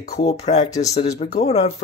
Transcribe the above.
Cool practice that has been going on for